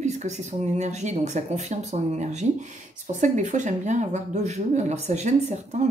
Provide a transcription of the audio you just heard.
Puisque c'est son énergie, donc ça confirme son énergie. C'est pour ça que des fois j'aime bien avoir deux jeux. Alors ça gêne certains,